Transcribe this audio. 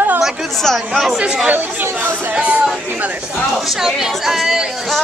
My good side, no. This is really cute. Your mother. Shelby's.